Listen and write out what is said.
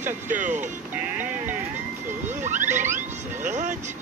सकते हो। सच?